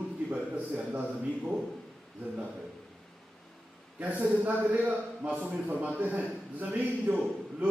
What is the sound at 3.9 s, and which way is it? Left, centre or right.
A man's voice, right.